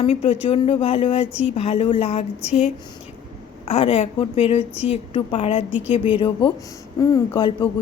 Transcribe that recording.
আমি প্রচণ্ড ভালো আছি, ভালো লাগছে। আর এখন বেরোচ্ছি, একটু পাড়ার দিকে বেরোবো, গল্প।